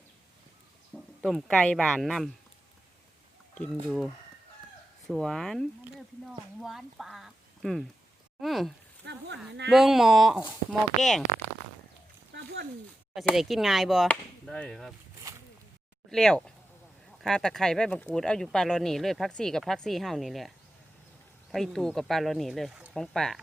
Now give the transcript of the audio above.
ต้มไก่บ้านนำ กินอยู่สวน มาเด้อพี่น้อง หวานปาก เบิ่งหม้อ หม้อแกง ว่าสิได้กินง่ายบ่ ได้ครับ เร็ว ข่าตะไคร้ใบมะกรูด เอาอยู่ป่าลอนี่เลย ผักชีกับผักชีเฮานี่แหละ ผักอีตู่กับป่าลอนี่เลย ของป้า